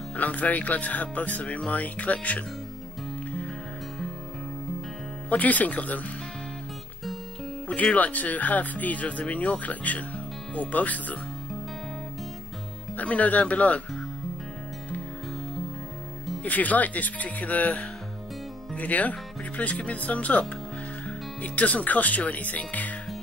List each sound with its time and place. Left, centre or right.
0.1 s speech: left
5.3 s speech: left
7.8 s speech: left
12.9 s speech: left
16.4 s speech: left